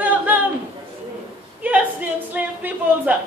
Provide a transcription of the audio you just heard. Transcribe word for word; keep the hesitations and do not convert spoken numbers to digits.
Them. Yes, the enslaved peoples.